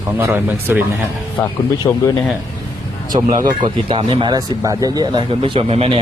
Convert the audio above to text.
ของอร่อยเมืองสุรินทร์นะฮะฝากคุณผู้ชมด้วยนะฮะ ชมแล้วก็กดติดตามได้ไหมละ10 บาทเยอะๆนะคุณผู้ชมเห็นไหมเนี่ย